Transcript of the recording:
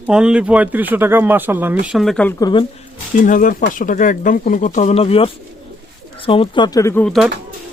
Only 3500 টাকা, মাশাল্লাহ, নিঃসন্দেহে কালেক্ট করবেন। 3500 টাকা একদম, কোনো কথা হবে না ভিউয়ার্স। চমৎকার টেডি কবুতর।